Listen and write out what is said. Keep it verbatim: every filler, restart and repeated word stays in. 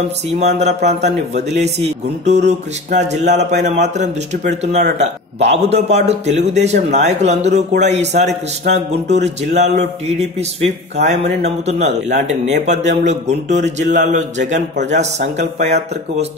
సీమాంధ్ర ప్రాంతాన్ని వదిలేసి గుంటూరు, కృష్ణా జిల్లాలపైన మాత్రం దృష్టి పెడుతున్నాడట. బాబుతో పాటు తెలుగుదేశం నాయకులందరూ కూడా ఈసారి కృష్ణా, గుంటూరు జిల్లాల్లో టీడీపీ స్వీప్ ఖాయమని నమ్ముతున్నారు. ఇలాంటి నేపథ్యంలో గుంటూరు జిల్లాలో జగన్ ప్రజా సంకల్ప యాత్రకు వస్తు.